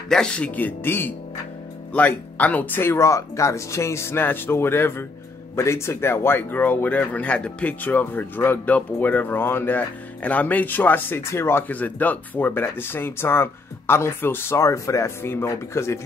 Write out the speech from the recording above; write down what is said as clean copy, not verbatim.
That shit get deep. Like, I know Tay Roc got his chain snatched or whatever, but they took that white girl or whatever and had the picture of her drugged up or whatever on that. And I made sure I said Tay Roc is a duck for it, but at the same time, I don't feel sorry for that female because if